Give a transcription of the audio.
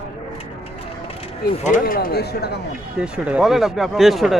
150 টাকা। বলেন আপনি, আপনার 150 টাকা।